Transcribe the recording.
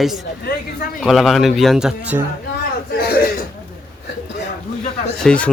কলা বাগানে বিয়ান যাচ্ছে সেই।